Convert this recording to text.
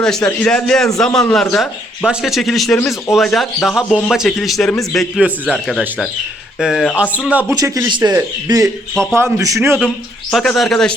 Arkadaşlar, ilerleyen zamanlarda başka çekilişlerimiz olacak. Daha bomba çekilişlerimiz bekliyor sizi arkadaşlar. Aslında bu çekilişte bir papağan düşünüyordum. Fakat arkadaşlar.